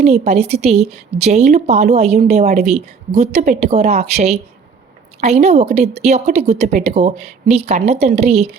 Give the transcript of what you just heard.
నీ పరిస్థితి జైలు పాలు అయ్యుండేవాడివి. గుర్తు పెట్టుకోరా అక్షయ్. అయినా ఒకటి గుర్తుపెట్టుకో, నీ కన్న తండ్రి.